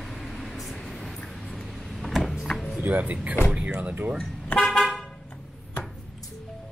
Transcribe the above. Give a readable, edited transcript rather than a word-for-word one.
We do have the code here on the door.